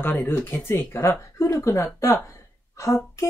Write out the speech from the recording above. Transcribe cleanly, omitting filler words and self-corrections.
れる血液から古くなった白血